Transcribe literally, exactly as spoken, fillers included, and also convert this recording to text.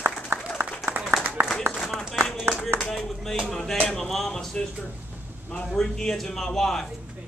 This is my family up here today with me, my dad, my mom, my sister, my three kids, and my wife.